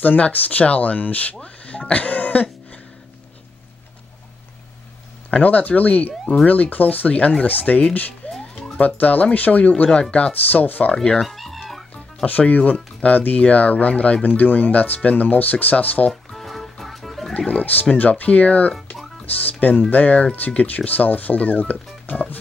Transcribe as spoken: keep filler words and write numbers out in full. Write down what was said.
The next challenge. I know that's really, really close to the end of the stage, but uh, let me show you what I've got so far here. I'll show you uh, the uh, run that I've been doing that's been the most successful. Do a little spin jump here, spin there to get yourself a little bit of